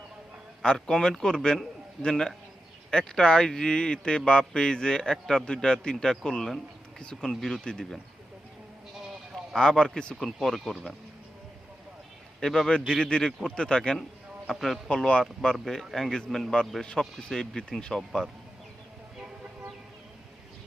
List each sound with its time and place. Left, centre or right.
0.6 s a man's voice: centre
9.6 s a man's voice: centre
10.2 s speech: centre
12.4 s a man's voice: centre
14.5 s speech: centre
14.8 s a man's voice: centre
15.2 s a man's voice: centre